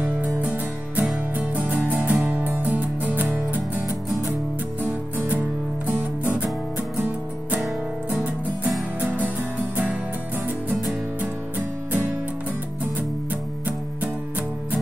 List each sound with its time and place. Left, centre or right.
0.0 s music: right
4.8 s music: right